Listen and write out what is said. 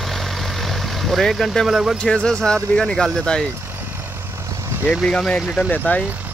और 1 घंटे में लगभग 6 से 7 बीघा निकाल देता है। 1 बीघा में 1 लीटर लेता है।